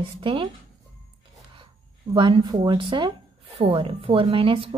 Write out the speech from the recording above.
చేస్తే 1 4 4, 4 minus.